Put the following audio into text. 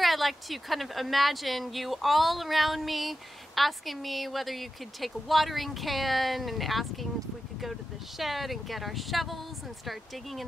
I like to kind of imagine you all around me asking me whether you could take a watering can and asking if we could go to the shed and get our shovels and start digging in.